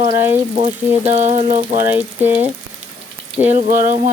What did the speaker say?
কড়াই বসিয়ে দেওয়া হলো। কড়াইতে তেল গরম।